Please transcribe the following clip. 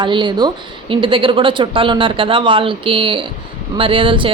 లేదు. ఇంటి దగ్గర కూడా చుట్టాలు ఉన్నారు కదా, వాళ్ళకి మర్యాదలు.